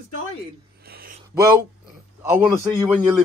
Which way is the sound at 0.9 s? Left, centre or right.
Right.